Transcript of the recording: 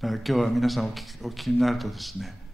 だから今日は皆さんお聞きになるとですね。